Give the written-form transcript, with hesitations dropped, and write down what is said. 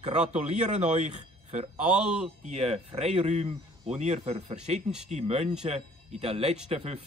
Gratulieren euch für all die Freiräume, die ihr für verschiedenste Menschen in den letzten 15